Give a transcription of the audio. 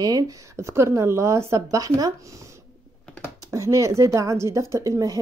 ذكرنا الله، سبحنا. هنا زايدة عندي دفتر المهام.